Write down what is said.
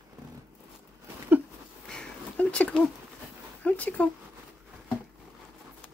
Out you go. Out you go.